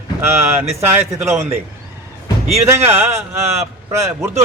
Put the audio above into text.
నిస్సహాయ స్థితిలో ఉంది. ఈ విధంగా ఉర్దూ.